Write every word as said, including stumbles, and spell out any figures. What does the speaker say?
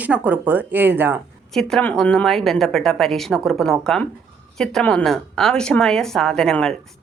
പരീക്ഷണക്കുറിപ്പ് എഴുതാം. ചിത്രം ഒന്നുമായി ബന്ധപ്പെട്ട പരീക്ഷണക്കുറിപ്പ് നോക്കാം. ചിത്രം ഒന്ന്. ആവശ്യമായ സാധനങ്ങൾ.